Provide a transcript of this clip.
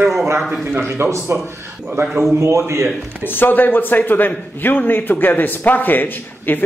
Trebamo vratiti na židovstvo, dakle u modi je. So they would say to them, "You need to get this package if